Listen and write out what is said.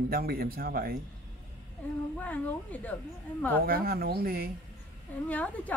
Đang bị làm sao vậy? Em không có ăn uống gì được, em mệt. Cố gắng ăn uống đi. Em nhớ tới chồng.